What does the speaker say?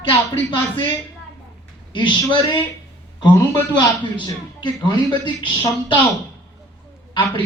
કે આપણી પાસે ઈશ્વરે ઘણું બધું આપ્યું છે, કે ઘણી બધી ક્ષમતાઓ આપણી.